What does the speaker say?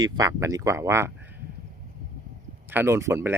ฝักกันดีกว่าว่า ถ้าโดนฝนไปแล้ว